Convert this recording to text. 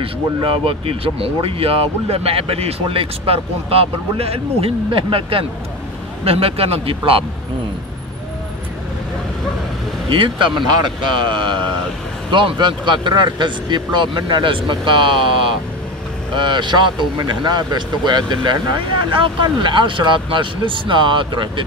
ولا وكيل جمهورية ولا ما عباليش ولا expert comptable ولا المهم مهما كان الدبلوم. انت من نهارك dans 24 heures تهز ديبلوم منا لازمك château من هنا باش تقعد لهنا، يعني على الأقل 10 12 سنة تروح.